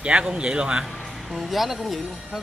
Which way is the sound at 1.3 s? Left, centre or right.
Centre.